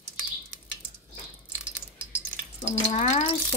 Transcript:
Vamos lá, deixa